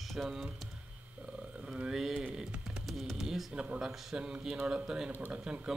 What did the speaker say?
Rate is in a production කියනවටත් වඩා in a production.